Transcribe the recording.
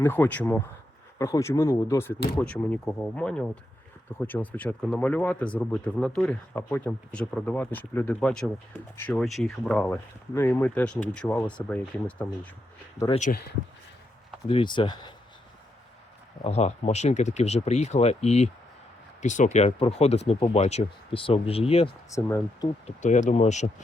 Не хочемо, враховуючи минулий досвід, не хочемо нікого обманювати. То хочемо спочатку намалювати, зробити в натурі, а потім вже продавати, щоб люди бачили, що очі їх брали. Ну і ми теж не відчували себе якимось там іншим. До речі, дивіться, ага, машинка таки вже приїхала, і пісок я проходив, не побачив. Пісок вже є, цемент тут. Тобто я думаю, що